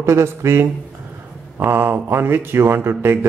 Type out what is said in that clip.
To the screen on which you want to take the